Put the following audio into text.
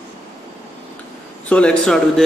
So let's start with the